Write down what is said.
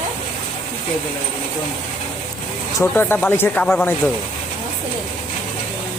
ছোট একটা বালিশের কাভার বানাইতে হবে। আমার ছেলে।